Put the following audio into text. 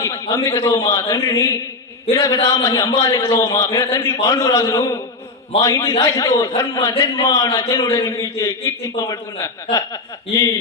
అంబికతో మా తండ్రిని, పిరపితామహి అంబాలికతో మా పినతండ్రి పాండురాజును, మా ఇంటి దాసితో ధర్మ నిర్మాణ జనుడని మీచే కీర్తింపబడుతున్న ఈ